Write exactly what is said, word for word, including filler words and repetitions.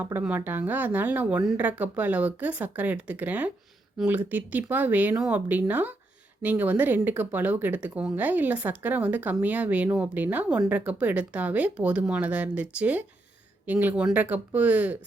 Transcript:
சாப்பிட மாட்டாங்க. அதனால் நான் ஒன்றரை கப்பு அளவுக்கு சர்க்கரை எடுத்துக்கிறேன். உங்களுக்கு தித்திப்பாக வேணும் அப்படின்னா நீங்கள் வந்து ரெண்டு கப் அளவுக்கு எடுத்துக்கோங்க. இல்லை சர்க்கரை வந்து கம்மியாக வேணும் அப்படின்னா ஒன்றரை கப்பு எடுத்தாவே போதுமானதாக இருந்துச்சு. எங்களுக்கு ஒன்றரை கப்பு.